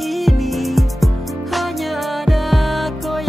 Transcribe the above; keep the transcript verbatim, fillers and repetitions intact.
Ini hanya ada kau.